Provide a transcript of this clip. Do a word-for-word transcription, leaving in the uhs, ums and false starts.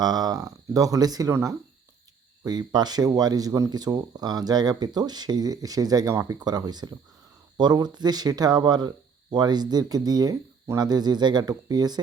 দখলে ছিল না, ওই পাশে ওয়ারিশগণ কিছু জায়গা পেত, সেই সেই জায়গা মাফিক করা হয়েছিল। পরবর্তীতে সেটা আবার ওয়ারিশদেরকে দিয়ে ওনাদের যে জায়গাটুকু পেয়েছে।